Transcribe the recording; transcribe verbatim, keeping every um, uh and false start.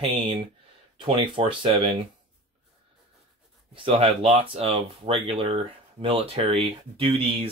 Pain twenty-four seven. He still had lots of regular military duties.